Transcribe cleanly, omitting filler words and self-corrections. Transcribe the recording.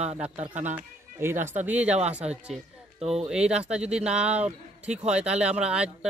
ডাক্তারখানা এই রাস্তা দিয়ে যাওয়া আসা হচ্ছে। তো এই রাস্তা যদি না ঠিক হয় তাহলে আমরা আজ।